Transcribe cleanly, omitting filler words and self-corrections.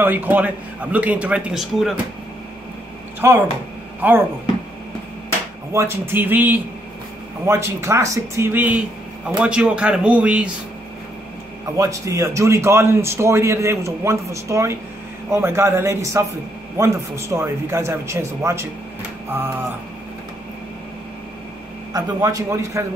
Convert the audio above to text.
You call it. I'm looking into renting a scooter. It's horrible, horrible. I'm watching TV. I'm watching classic TV. I'm watching all kind of movies. I watched the Judy Garland story the other day. It was a wonderful story. Oh my God, that lady suffered. Wonderful story. If you guys have a chance to watch it. I've been watching all these kinds of